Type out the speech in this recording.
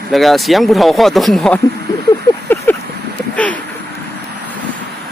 แล้วก็เสียงผู้เฒ่าข้อตกหมอน